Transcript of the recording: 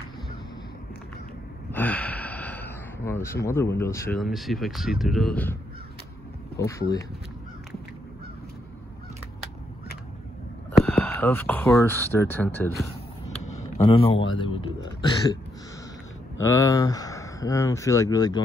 Oh, there's some other windows here. Let me see if I can see through those. Hopefully. Of course, they're tinted. I don't know why they would do that. I don't feel like really going.